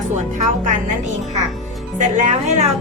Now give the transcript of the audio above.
ส่วนเท่ากันนั่นเองค่ะ เสร็จแล้วให้เรา